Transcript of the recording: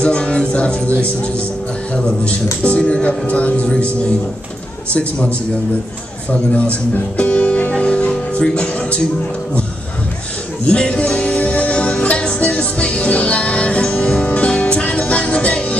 Zone Youth after this, which is a hell of a show. Seen her a couple times recently, 6 months ago, but fucking awesome. 3, 2, 1. Living fast in the speed of light, trying to find the day.